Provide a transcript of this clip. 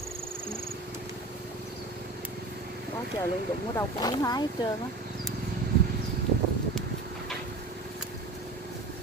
Quá trời luôn, đụng ở đâu cũng muốn hái hết trơn á.